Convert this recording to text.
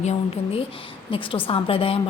ఉంటుంది. నెక్స్ట్ సాంప్రదాయం.